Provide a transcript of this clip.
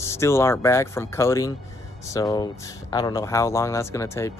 Still aren't back from coating, so I don't know how long that's gonna take.